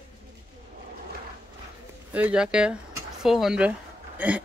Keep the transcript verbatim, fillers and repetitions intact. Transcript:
Hey, jacket four hundred.